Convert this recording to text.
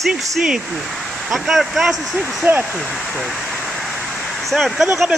5,5. A carcaça 5,7. Certo? Cadê o cabeção?